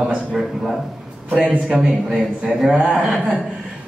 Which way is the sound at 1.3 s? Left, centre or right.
Right.